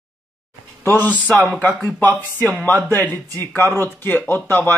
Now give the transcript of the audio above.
То же самое, как и по всем моделям, эти короткие от.